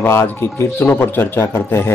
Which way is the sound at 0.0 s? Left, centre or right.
Left.